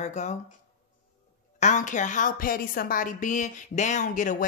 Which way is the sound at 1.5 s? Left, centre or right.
Left.